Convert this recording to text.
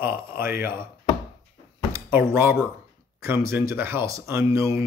A robber comes into the house unknown